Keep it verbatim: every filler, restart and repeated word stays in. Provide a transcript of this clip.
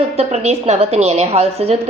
ઉત્તર પ્રદેશના વતની અને હાલ સજોદ.